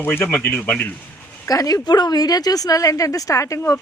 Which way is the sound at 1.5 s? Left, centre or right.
Left.